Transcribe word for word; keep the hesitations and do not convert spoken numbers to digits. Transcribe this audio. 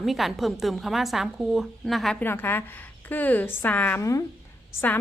มีการเพิ่มเติมเข้ามา สาม คู่นะคะพี่น้องคะคือ สาม สาม